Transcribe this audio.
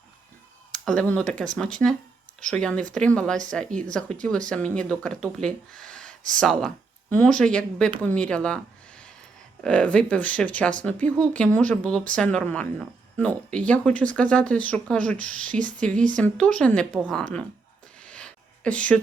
Але воно таке смачне, що я не втрималася і захотілося мені до картоплі сала. Може, якби поміряла, випивши вчасно пігулки, може, було б все нормально. Ну, я хочу сказати, що кажуть, 6,8 теж непогано. Що